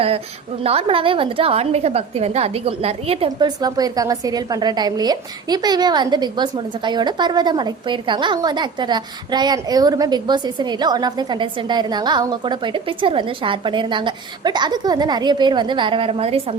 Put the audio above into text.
நார்மலாகவே வந்துட்டு ஆன்மீக பக்தி வந்து அதிகம். நிறைய டெம்பிள்ஸ்லாம் போயிருக்காங்க சீரியல் பண்ணுற டைம்லேயே. இப்போயுமே வந்து பிக் பாஸ் முடிஞ்ச கையோட பர்வதமலைக்கு போயிருக்காங்க. அங்கே வந்து actor rayon இவருமே Bigg Boss season 8ல one of the கண்டஸ்டண்டாக இருந்தாங்க. அவங்க கூட போயிட்டு பிக்சர் வந்து ஷேர் பண்ணியிருந்தாங்க. பட் அதுக்கு வந்து நிறைய பேர் வந்து வேற வேற மாதிரி.